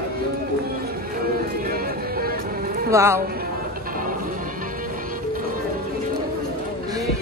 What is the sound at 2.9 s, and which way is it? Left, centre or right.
Speech, centre.